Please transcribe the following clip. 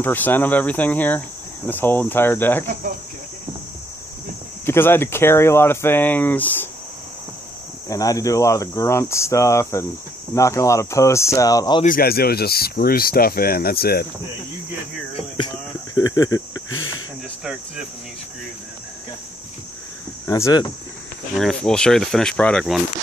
Percent of everything here, this whole entire deck. Okay. Because I had to carry a lot of things, and I had to do a lot of the grunt stuff and knocking a lot of posts out. All these guys did was just screw stuff in. That's it. Yeah, you get here early tomorrow and just start zipping these screws in. Okay. That's it. We'll show you the finished product one.